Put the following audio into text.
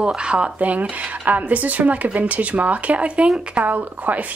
Heart thing. This is from like a vintage market, I think. Quite a few.